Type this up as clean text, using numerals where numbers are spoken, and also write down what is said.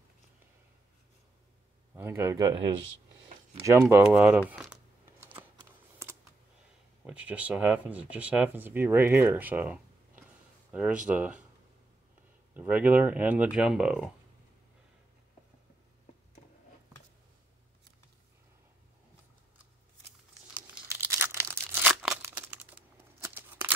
I think I've got his jumbo out of, which just so happens, it just happens to be right here. So there's the regular and the jumbo.